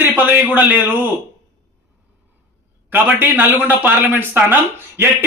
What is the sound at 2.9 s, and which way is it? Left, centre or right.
A man's voice, right.